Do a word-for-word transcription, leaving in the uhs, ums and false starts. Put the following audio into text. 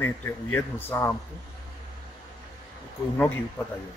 U jednu zamku u koju mnogi upadaju.